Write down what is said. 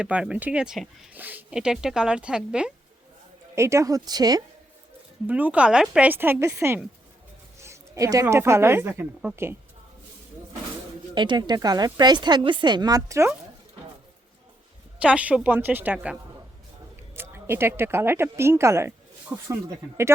পারবেন, ঠিক আছে? এটা একটা কালার থাকবে। এটা হচ্ছে blue colour, price থাকবে সেম। এটা একটা কালার, ওকে, এটা একটা কালার, প্রাইস থাকবে সেম, মাত্র 450 টাকা। এটা একটা কালার, এটা পিঙ্ক কালার, খুব সুন্দর দেখেন। এটা।